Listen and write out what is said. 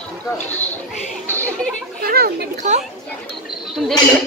तुम देख।